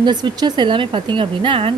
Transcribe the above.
இந்த சுவிட்சஸ் எல்லாமே பார்த்தீங்க அப்படின்னா.